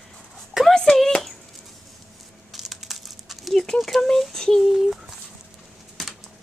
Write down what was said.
Come on, Sadie. You can come in too.